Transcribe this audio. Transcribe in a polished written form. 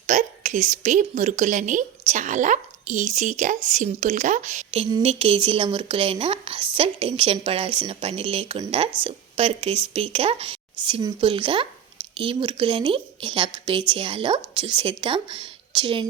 Crispy మురుకులని చాలా ఈజీగా, సింపుల్గా, ఎన్ని కేజీల మురుకులైనా అస్సలు టెన్షన్ పడాల్సిన పని లేకుండా సూపర్ క్రిస్పీగా, సింపుల్గా ఈ మురుకులని ఎలా ప్రిపేర్ చేయాలో చూసేద్దాం. చూడండి.